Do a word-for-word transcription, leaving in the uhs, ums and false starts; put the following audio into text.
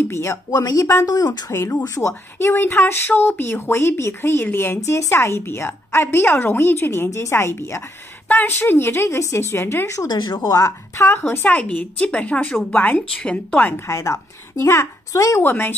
笔，我们一般都用垂露数，因为它收笔回笔可以连接下一笔，哎，比较容易去连接下一笔。但是你这个写悬针数的时候啊，它和下一笔基本上是完全断开的。你看，所以我们。